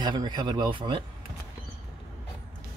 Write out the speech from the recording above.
Haven't recovered well from it.